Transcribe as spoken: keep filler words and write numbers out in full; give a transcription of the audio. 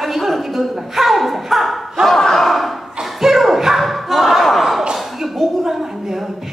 이걸 이렇게 넣는 거야. 하 해보세요. 하! 하! 세로로 하! 하! 이게 목으로 하면 안 돼요.